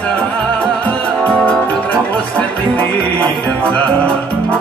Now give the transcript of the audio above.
Cu dragostea dimineața.